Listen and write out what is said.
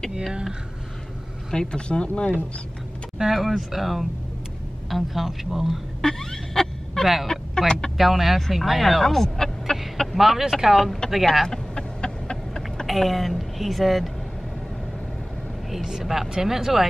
Yeah. People something else. That was uncomfortable. That, like, don't ask anybody else. Mom just called the guy, and he said he's about 10 minutes away.